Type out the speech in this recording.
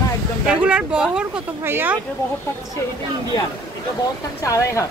একদম। এগুলার বহর কত ভাইয়া? এটা বহর থাকছে, এটা ইন্ডিয়ান, এটা বহর থাকছে 2.5 হাত।